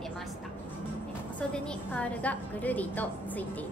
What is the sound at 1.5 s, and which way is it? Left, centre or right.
A woman's voice, centre.